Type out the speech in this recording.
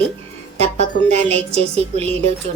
తప్పకుండా లైక్ చేసి వీడియో చూడండి.